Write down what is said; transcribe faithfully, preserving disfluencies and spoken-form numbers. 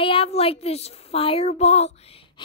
I have like this fireball.